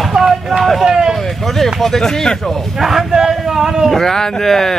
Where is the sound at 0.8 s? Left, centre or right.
Centre.